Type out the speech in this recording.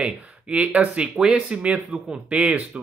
E assim, conhecimento do contexto.